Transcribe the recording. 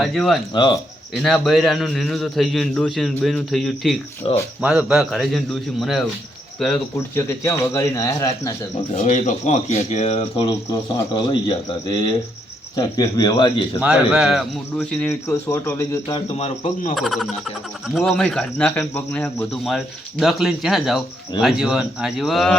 આજીવન. હા. એના બૈરાનું નીનું તો થઈ ગયું ને ડોશીનું બેનું થઈ ગયું ઠીક. હા. મારે તો ભાઈ ઘરે જઈને ડોશી મને પહેલા તો કૂટશે કે ક્યાં વગાડીને આયા રાતના તમે. હવે એ તો કોણ કહે કે થોડુંક સાંટો લઈ ગયા હતા તે ક્યાંક બે બે વાગે છે. મારે ભાઈ હું ડોશીને એવી સોટો લઈ ગયો તાર તો મારો પગ નોખો કરી નાખે આખો. મુવામાં કાઢી નાખે ને પગ ને બધું મારે દખ લઈને ક્યાં જાવ? આજીવન, આજીવન.